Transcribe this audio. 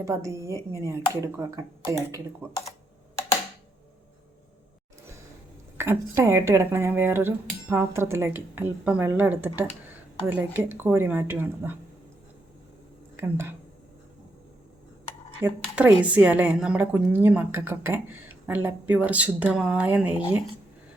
പതിയെ ഇങ്ങനെ ആക്കിയെടുക്കുക, കട്ടയാക്കി എടുക്കുക. കട്ടയായിട്ട് കിടക്കണം. ഞാൻ വേറൊരു പാത്രത്തിലേക്ക് അല്പം വെള്ളം എടുത്തിട്ട് അതിലേക്ക് കോരി മാറ്റുകയാണ്. ഇതാ കണ്ടോ, എത്ര ഈസിയല്ലേ നമ്മുടെ കുഞ്ഞു മക്കൾക്കൊക്കെ നല്ല പ്യുവർ ശുദ്ധമായ നെയ്യ്.